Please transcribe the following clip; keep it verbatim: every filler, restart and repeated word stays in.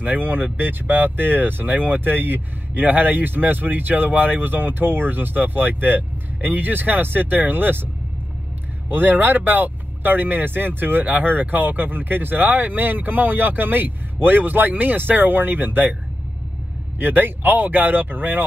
And they want to bitch about this, and they want to tell you, you know, how they used to mess with each other while they was on tours and stuff like that. And you just kind of sit there and listen. Well, then right about thirty minutes into it, I heard a call come from the kitchen and said, all right, man, come on, y'all come eat. Well, it was like me and Sarah weren't even there. Yeah, they all got up and ran off.